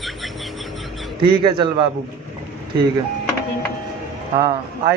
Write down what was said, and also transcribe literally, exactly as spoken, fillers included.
ठीक है चल बाबू, ठीक है। हाँ।